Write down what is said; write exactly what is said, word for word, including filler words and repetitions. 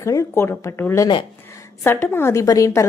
கூறப்பட்டுள்ளன. சட்டமா அதிபரின்.